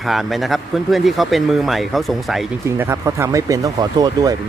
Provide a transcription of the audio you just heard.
ผ่านไปนะครับ เพื่อนๆที่เขาเป็นมือใหม่เขาสงสัยจริงๆนะครับเขาทำไม่เป็นต้องขอโทษด้วยผม